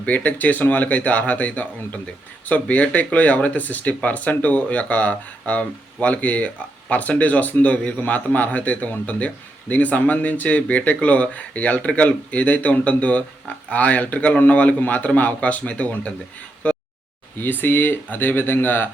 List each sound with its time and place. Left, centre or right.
0.0 s speech: left
16.6 s a sound: left
17.4 s speech: left